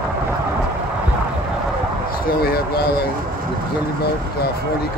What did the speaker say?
Still, we have now the Auxiliary Boat Ford.